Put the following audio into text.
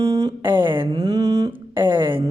E, N, E.